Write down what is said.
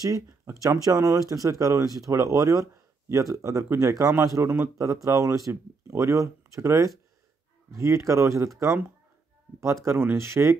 اَکھ چمچہٕ اَنو أسۍ، تَمہِ سۭتۍ کَرو أسۍ یہِ تھوڑا اورٕ یورٕ۔ یَتھ اگر کُنہِ جایہِ کَم آسہِ روٚٹمُت، تَتَتھ ترٛاوون أسۍ یہِ اورٕ یورٕ چھٔکرٲیِتھ۔ ہیٖٹ کَرو أسۍ ییٚتٮ۪تھ کَم، پَتہٕ کَرون أسۍ شیک۔